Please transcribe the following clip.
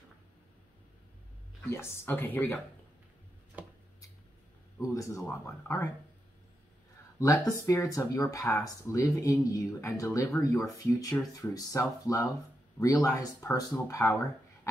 Yes. Okay, here we go. Ooh, this is a long one. All right. Let the spirits of your past live in you and deliver your future through self-love, realized personal power,